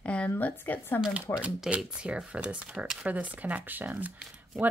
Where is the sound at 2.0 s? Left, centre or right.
Centre.